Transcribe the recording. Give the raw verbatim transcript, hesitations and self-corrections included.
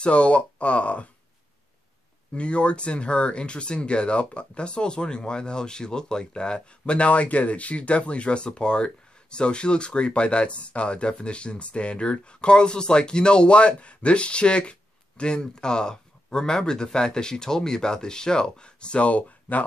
So, uh, New York's in her interesting getup. That's what I was wondering, why the hell she looked like that. But now I get it. She definitely dressed the part. So she looks great by that uh, definition standard. Carlos was like, you know what? This chick didn't uh, remember the fact that she told me about this show. So not